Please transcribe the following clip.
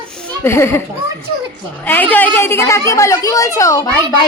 এই তো, এই যে এইদিকে তাকিয়ে বলো, কি বলছো? Bye bye.